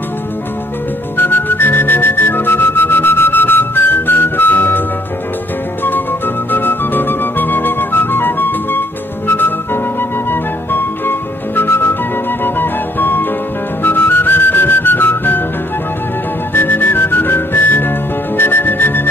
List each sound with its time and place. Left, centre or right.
1.1 s music: left
5.9 s music: left
10.3 s music: left
16.5 s music: left